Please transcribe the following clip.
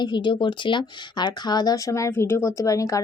Video করছিলাম, আর খাওয়া দাওয়ার সময় আর ভিডিও করতে পারিনি, কারণ।